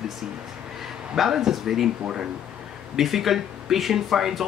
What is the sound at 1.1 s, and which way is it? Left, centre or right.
Speech, centre.